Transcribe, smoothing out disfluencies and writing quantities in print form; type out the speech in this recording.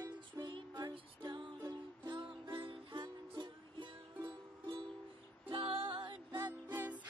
Tree bark to stone. Don't let it happen to you. Don't let this.